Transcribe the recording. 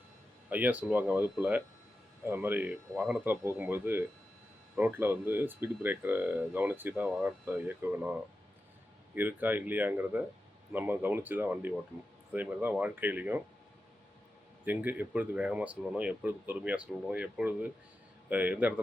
ஐயா சொல்லுவாங்க வகுப்பில், அது மாதிரி வாகனத்தில் போகும்போது ரோட்டில் வந்து ஸ்பீடு பிரேக்கரை கவனித்து தான் வாகனத்தை இயக்க வேணும். இருக்கா இல்லையாங்கிறத நம்ம கவனித்து தான் வண்டி ஓட்டணும். அதே மாதிரி தான் வாழ்க்கையிலையும் எங்கே எப்பொழுது வேகமாக செல்லணும், எப்பொழுது பொறுமையாக செல்லணும், எப்பொழுது எந்த இடத்துல.